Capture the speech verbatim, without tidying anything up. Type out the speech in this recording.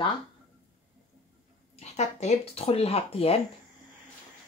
حتى طيب، تدخل لها الطياب.